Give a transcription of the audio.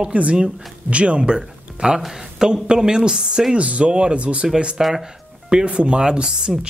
Toquezinho de âmbar, tá? Então, pelo menos 6 horas você vai estar perfumado, sentindo.